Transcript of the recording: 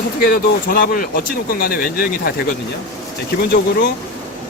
선택해도 전압을 어찌 놓건 간에 welding이 다 되거든요. 네, 기본적으로.